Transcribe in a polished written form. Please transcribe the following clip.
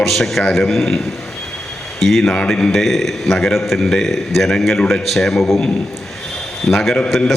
വർഷക്കാലം ഈ നാടിന്റെ, നഗരത്തിന്റെ ജനങ്ങളുടെ ക്ഷേമവും നഗരത്തിന്റെ